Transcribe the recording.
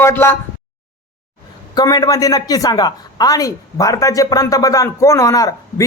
वाटला कमेंटमध्ये नक्की सांगा. आणि भारताचे पंतप्रधान कोण होणार?